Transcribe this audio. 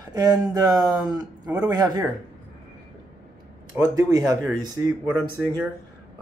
And what do we have here? What do we have here? You see what I'm seeing here?